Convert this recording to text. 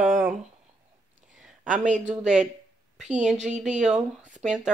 I may do that P&G deal, spend